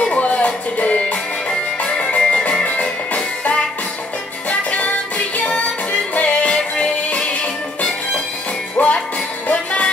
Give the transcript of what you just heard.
What to do. Back, I'm too young to marry. What would my